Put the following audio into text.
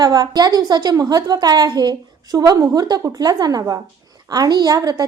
या दिवसाचे महत्त्व काय आहे, शुभ मुहूर्त कुठला जाणावा आणि या व्रताचे.